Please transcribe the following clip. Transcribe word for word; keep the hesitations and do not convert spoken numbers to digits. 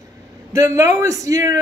The lowest year.